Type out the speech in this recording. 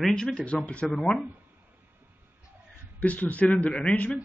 Arrangement, example 7.1. Piston cylinder arrangement.